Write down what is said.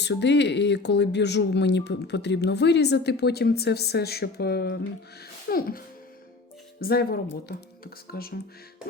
Сюди, і коли біжу, мені потрібно вирізати потім це все, щоб ну, зайва робота, так скажемо.